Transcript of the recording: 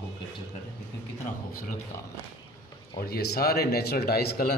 Capture कर रहे हैं, देखिए कितना खूबसूरत काम है। और ये सारे natural dice colour.